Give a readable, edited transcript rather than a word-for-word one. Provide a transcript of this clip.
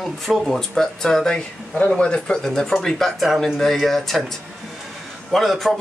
Floorboards, but I don't know where they've put them. They're probably back down in the tent. One of the problems.